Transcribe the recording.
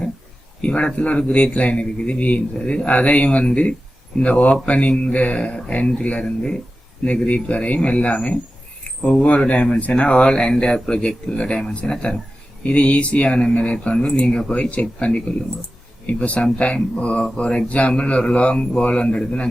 இவ்விடத்துல ஒரு greet line இருக்குது வின்றது. அதையும் வந்து இந்த ஓப்பனிங் எண்ட்லேருந்து இந்த கிரீட் வரையும் எல்லாமே ஒவ்வொரு டைமென்ஷனாக ஆல் என்டையர் ப்ரொஜெக்டில் டைமென்ஷனாக தரும். இது ஈஸியான மெத்தட் வந்து நீங்கள் போய் செக் பண்ணி கொள்ளுங்க. இப்போ sometime for example ஒரு லாங் வால் ஒன்று எடுத்து நான்.